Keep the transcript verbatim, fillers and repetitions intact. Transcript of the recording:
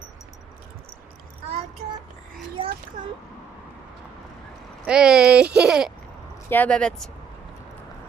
Altı yakın. Hey. Gel Bebet.